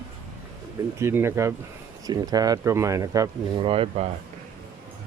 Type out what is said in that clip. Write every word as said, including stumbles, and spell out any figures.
เป็นกินนะครับ สินค้าตัวใหม่นะครับหนึ่งร้อยบาท